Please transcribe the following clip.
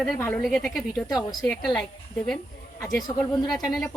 আপনাদের ভালো লেগে থাকে ভিডিওতে অবশ্যই একটা লাইক দেবেন, আর যে সকল বন্ধুরা চ্যানেলে